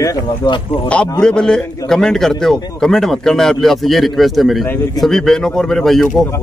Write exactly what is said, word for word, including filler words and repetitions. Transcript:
आप बुरे भले कमेंट करते हो, कमेंट मत करना यार प्लीज, आपसे ये रिक्वेस्ट है मेरी सभी बहनों को और मेरे भाइयों को।